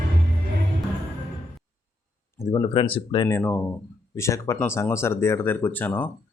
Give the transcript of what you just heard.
ఇదిగోండి ఫ్రెండ్స్, ఇప్పుడే నేను విశాఖపట్నం సంగం సార్ థియేటర్ దగ్గరికి వచ్చాను.